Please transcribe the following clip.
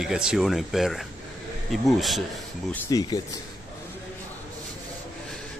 Indicazione per i bus, bus ticket.